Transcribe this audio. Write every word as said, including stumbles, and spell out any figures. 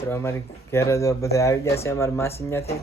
અમારી ઘેરે જો બધા આવી ગયા છે અમારા માસી ત્યાંથી.